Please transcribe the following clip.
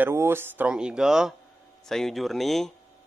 Terus Storm Eagle, Sayu Journey.